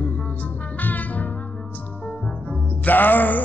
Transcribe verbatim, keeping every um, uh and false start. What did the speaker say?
The